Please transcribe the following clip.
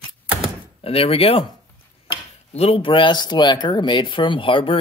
And there we go. Little brass thwacker made from hardware